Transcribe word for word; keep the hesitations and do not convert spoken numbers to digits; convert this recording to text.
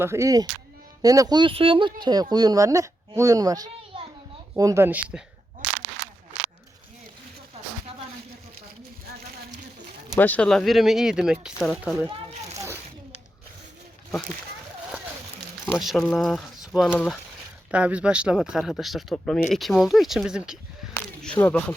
İyi. Nene kuyu suyu mu? Şey, kuyun var ne? Kuyun var. Ondan işte. Maşallah verimi iyi demek ki salatalığın. Bakın. Maşallah, subhanallah. Daha biz başlamadık arkadaşlar toplamaya. Ekim olduğu için bizimki. Şuna bakın.